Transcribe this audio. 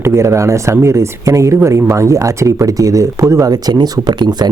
வீரரான சமீர் ரிஸ்வி என இருவரையும் வாங்கி ஆச்சரியப்படுத்தியது. பொதுவாக சென்னை சூப்பர் கிங்ஸ் அணி